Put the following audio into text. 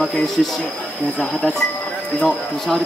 県出身、現在20歳、宇野利治。